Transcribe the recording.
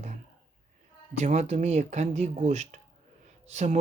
जेव्हा तुम्ही एखादी गोष्ट समोर.